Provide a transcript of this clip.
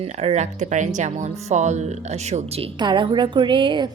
রাখতে পারেন, যেমন ফল, সবজি। তাড়াহুড়া করে।